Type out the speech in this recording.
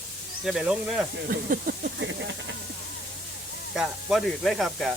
อย่าไปลงเด้อ กะว่าดืดเลยครับกะ